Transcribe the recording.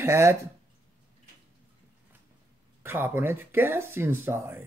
Had carbonate gas inside.